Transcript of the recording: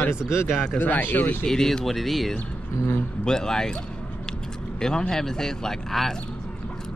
It's a good guy because like it is what it is. Mm-hmm. But like, if I'm having sex, like I.